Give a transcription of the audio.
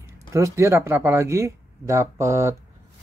Terus dia dapat apa lagi? Dapat.